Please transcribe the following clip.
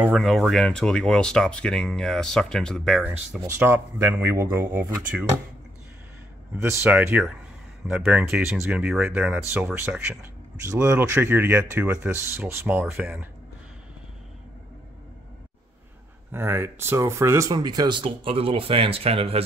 Over and over again until the oil stops getting sucked into the bearings. Then we'll stop. Then we will go over to this side here. And that bearing casing is going to be right there in that silver section, which is a little trickier to get to with this little smaller fan. All right, so for this one, because the other little fans kind of has